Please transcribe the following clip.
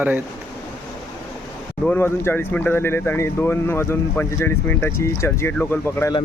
आहेत. 2 वाजून 40 मिनटं झालेले आहेत आणि 2 वाजून 45 मिनिटाची चर्चगेट लोकल पकडायला.